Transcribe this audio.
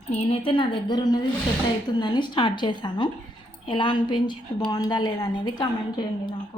నేనైతే నా దగ్గర ఉన్నది సెట్ అవుతుందని స్టార్ట్ చేశాను. ఎలా అనిపించింది, బాగుందా లేదా అనేది కామెంట్ చేయండి నాకు.